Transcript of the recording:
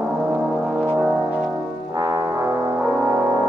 (no speech)